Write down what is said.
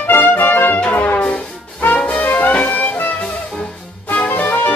(no speech)